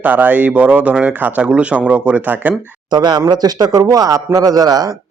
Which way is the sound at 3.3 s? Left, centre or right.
Right.